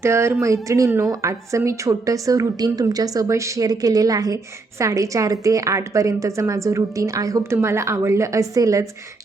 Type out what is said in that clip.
तर मैत्रिणींनो, आजचं मी छोटंसं रुटीन तुमच्यासोबत शेअर केलेलं आहे. 4:30 ते 8पर्यंतचं माझं routine. I hope तुम्हाला आवडलं असेलच.